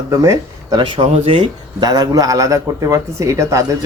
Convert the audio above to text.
মাধ্যমে তারা সহজেই দানাগুলো আলাদা করতে পারতেছে। এটা তাদের।